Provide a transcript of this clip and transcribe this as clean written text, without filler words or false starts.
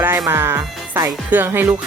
ได้มาใส่เครื่องให้ลูก